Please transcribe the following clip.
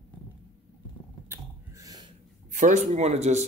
First, we want to just